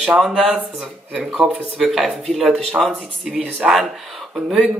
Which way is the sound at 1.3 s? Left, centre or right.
Centre.